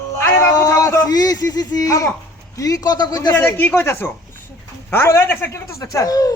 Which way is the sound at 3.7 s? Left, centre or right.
Left.